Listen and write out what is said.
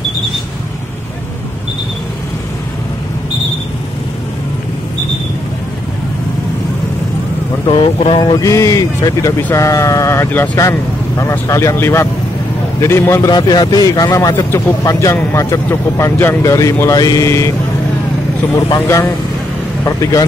Untuk kronologi saya tidak bisa jelaskan karena sekalian liwat. Jadi mohon berhati-hati karena macet cukup panjang dari mulai Sumur Panggang, pertigaan.